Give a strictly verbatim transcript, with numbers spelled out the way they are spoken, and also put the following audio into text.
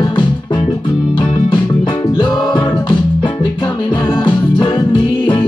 Lord, they're coming after me.